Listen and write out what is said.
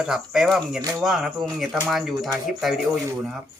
ศัพท์แปลว่ามึงเหยียดไม่ว่างนะครับทุกคนมึงเหยียดทำงานอยู่ถ่ายคลิปถ่ายวิดีโออยู่นะครับ